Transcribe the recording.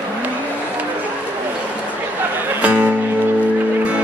(no speech)